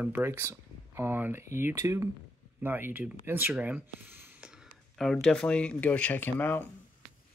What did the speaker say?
Bricks on YouTube, not YouTube, Instagram. I would definitely go check him out.